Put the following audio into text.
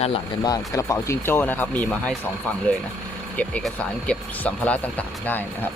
ด้านหลังกันบ้าง กระเป๋าจิงโจ้นะครับ มีมาให้ 2 ฝั่งเลยนะ เก็บเอกสารเก็บสัมภาระต่างๆ ได้นะครับ